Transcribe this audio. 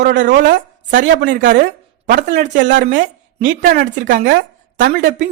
அவரோட ரோலை சரியா பண்ணியிருக்காரு. படத்தில் நடிச்ச எல்லாருமே நீட்டா நடிச்சிருக்காங்க. தமிழ் டப்பிங்.